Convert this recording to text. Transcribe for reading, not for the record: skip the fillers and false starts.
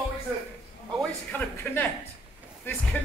I want you to kind of connect this.